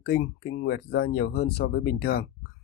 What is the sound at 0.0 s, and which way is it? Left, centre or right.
Speech, left.